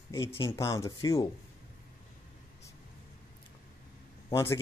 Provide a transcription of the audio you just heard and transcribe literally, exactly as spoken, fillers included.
eighteen pounds of fuel. Once again,